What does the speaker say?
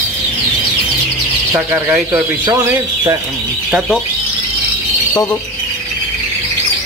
Está cargadito de pichones, está todo. Todo.